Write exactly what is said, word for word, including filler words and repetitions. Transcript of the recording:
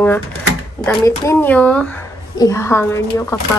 Mga damit ninyo, ihahanger nyo kapag